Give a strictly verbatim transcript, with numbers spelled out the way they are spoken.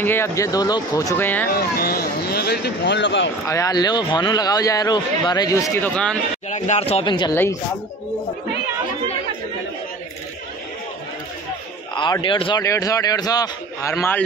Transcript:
अब ये दो लोग खो चुके हैं। फोन लगाओ। अब यार ले फोन लगाओ जाए रो बारह जूस की दुकान। धड़कदार शॉपिंग चल रही। और डेढ़ सौ डेढ़ सौ डेढ़ सौ हर माल।